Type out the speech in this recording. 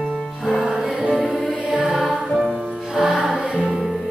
Halleluja, halleluja.